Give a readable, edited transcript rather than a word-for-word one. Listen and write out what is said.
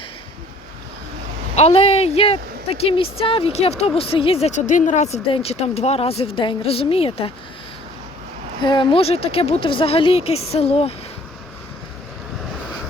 Але є такі місця, в які автобуси їздять один раз в день чи там два рази в день, розумієте? Може таке бути взагалі якесь село.